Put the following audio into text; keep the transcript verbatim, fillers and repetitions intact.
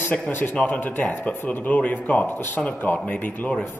Sickness is not unto death, but for the glory of God, that the Son of God may be glorified.